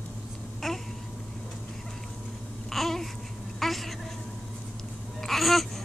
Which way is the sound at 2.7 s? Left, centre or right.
Centre.